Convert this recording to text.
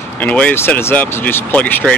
And the way to set this up is just plug it straight